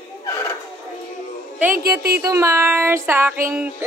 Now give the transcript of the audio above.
Thank you, Tito Mar, sa aking